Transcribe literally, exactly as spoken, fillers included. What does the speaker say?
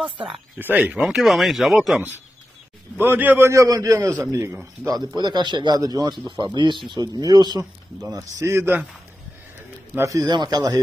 Mostrar. Isso aí, vamos que vamos, hein? Já voltamos. Bom dia, bom dia, bom dia, meus amigos. Então, depois daquela chegada de ontem do Fabrício, do seu Edmilson, Dona Cida, nós fizemos aquela